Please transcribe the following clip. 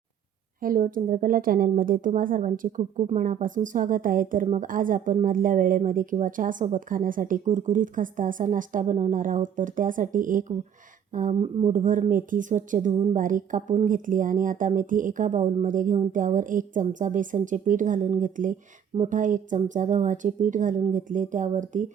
Hello, Chandrakala चॅनलमध्ये तुम्हा सर्वांचे खूप खूप मनापासून स्वागत आहे. तर मग आज आपण मधल्या वेळेमध्ये किंवा चहासोबत खाण्यासाठी कुरकुरीत खस्ता असा नाश्ता बनवणार आहोत. तर त्यासाठी एक मुठभर मेथी स्वच्छ धुवून बारीक कापून घेतली आणि आता मेथी एका बाउलमध्ये घेऊन त्यावर एक चमचा बेसनचे पीठ घालून घेतले, मोठा एक चमचा गव्हाचे पीठ घालून घेतले, त्यावरती.